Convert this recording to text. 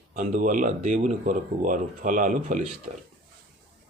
అందువల్ల దేవుని కొరకు వారు ఫలాలు ఫలిస్తారు.